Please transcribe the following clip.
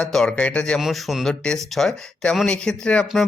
তরকারিটা যেমন সুন্দর টেস্ট হয়, তেমন এক্ষেত্রে আপনার।